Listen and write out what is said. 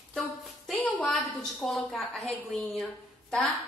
Então, tenha o hábito de colocar a reguinha, tá?